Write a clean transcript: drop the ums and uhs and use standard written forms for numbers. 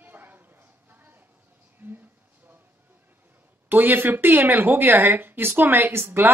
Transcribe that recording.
तो ये 50 ml हो गया है। इसको मैं इस ग्लास